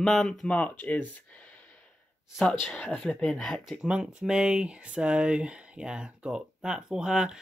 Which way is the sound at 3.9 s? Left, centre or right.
Right.